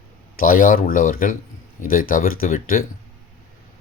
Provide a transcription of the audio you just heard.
தாயார் உள்ளவர்கள் இதை தவிர்த்துவிட்டு.